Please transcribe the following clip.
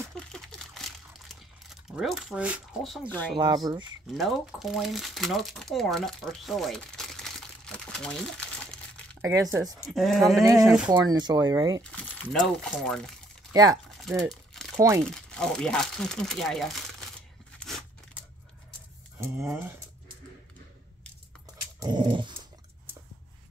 Real fruit, wholesome grains. Slobbers. No coin, no corn or soy. No coin? I guess it's a combination of corn and soy, right? No corn. Yeah, the coin. Oh, yeah. Yeah.